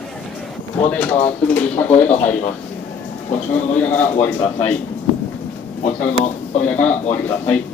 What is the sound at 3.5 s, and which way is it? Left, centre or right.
Speech, left.